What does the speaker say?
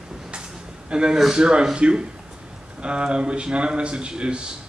And then there's 0MQ, which nano message is